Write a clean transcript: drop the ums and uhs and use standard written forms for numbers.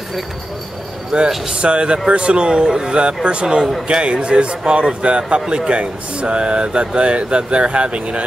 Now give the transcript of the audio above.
But so the personal gains is part of the public gains that they're having.